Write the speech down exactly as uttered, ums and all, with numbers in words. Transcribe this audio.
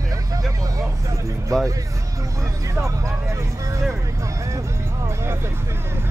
These bikes.